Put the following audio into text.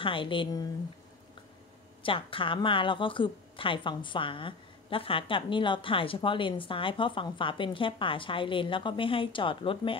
ถ่ายเลน จากขามาเราก็คือถ่ายฝั่งฝา แล้วขากลับนี่เราถ่ายเฉพาะเลนซ้ายเพราะฝั่งฝาเป็นแค่ป่าชายเลน แล้วก็ไม่ให้จอดรถไม่